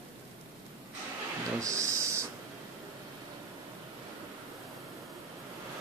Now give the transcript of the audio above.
This.